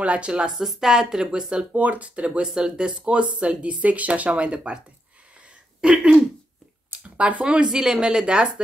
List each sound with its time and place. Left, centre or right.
0.0 s speech: right
0.5 s speech: centre
1.7 s speech: right
2.4 s speech: centre
5.8 s throat clearing: centre
7.2 s speech: right